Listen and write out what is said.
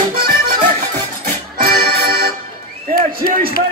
É dia Ismael.